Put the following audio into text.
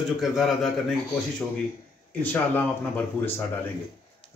जो किरदार अदा करने की कोशिश होगी, इंशाअल्लाह हम अपना भरपूर हिस्सा डालेंगे।